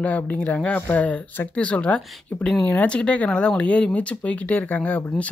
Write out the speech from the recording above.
அப்படிங்கிறாங்க. அப்போ சக்தி சொல்கிறா, இப்படி நீங்கள் நினச்சிக்கிட்டே இருக்கனால தான் உங்களை ஏறி மிதிச்சு போய்கிட்டே இருக்காங்க அப்படின்னு.